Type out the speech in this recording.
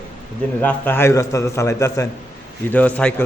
যে রাস্তা হাই রাস্তাতে চালাইতেছেন, এটা সাইকেল।